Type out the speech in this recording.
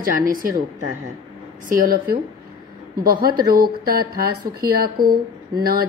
जाने से रोकता है। See all of you. बहुत रोकता था सुखिया को, न।